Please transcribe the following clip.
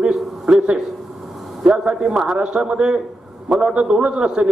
Places, त्यासाठी महाराष्ट्रामध्ये मला वाटतं दोनच रस्ते.